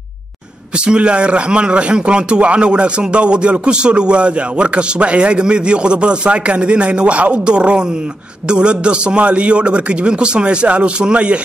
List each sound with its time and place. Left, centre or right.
0.8 s a man's voice: right